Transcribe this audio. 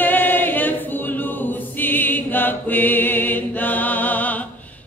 Ye fulu usinga kwenda.